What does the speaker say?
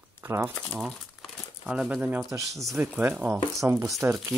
Craft, o. Ale będę miał też zwykłe. O, są boosterki.